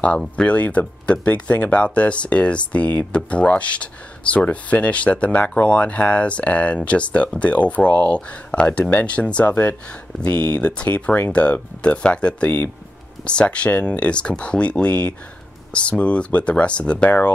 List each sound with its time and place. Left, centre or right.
0.4 s speech: centre